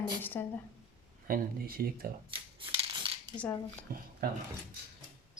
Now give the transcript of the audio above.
Değiştirdi. Aynen, değişecek tabii. Güzel oldu. Tamam.